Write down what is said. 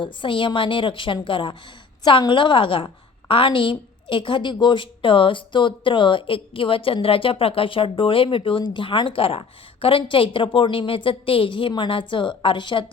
संयमाने रक्षण करा, चांगलं वागा आणि एखादी गोष्ट, स्तोत्र एक किंवा चंद्राच्या प्रकाशात डोळे मिटून ध्यान करा. कारण चैत्र पौर्णिमेचं तेज हे मनाचं आरशात.